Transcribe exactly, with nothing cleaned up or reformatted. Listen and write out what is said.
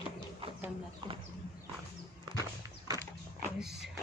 Tetanggaku. Terus.